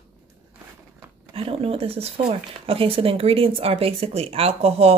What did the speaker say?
I don't know what this is for. Okay, so the ingredients are basically alcohol.